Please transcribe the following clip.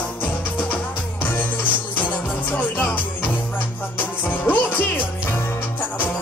Sorry now. Routine.